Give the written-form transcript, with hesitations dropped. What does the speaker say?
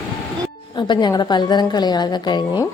അപ്പം ഞങ്ങളുടെ പലതരം കളികളൊക്കെ കഴിഞ്ഞ്.